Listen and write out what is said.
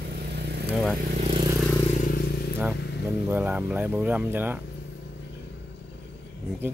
Các bạn. Không, mình vừa làm lại bộ râm cho nó. Cái.